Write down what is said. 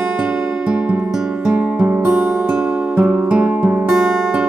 (no speech)